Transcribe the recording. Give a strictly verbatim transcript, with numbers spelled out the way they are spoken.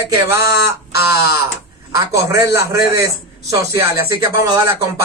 Que va a, a correr las redes sociales. Así que vamos a darle a compartir.